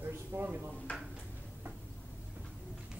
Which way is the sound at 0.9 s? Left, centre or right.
Centre.